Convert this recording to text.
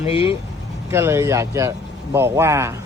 นี้ก็เลยอยากจะบอกว่า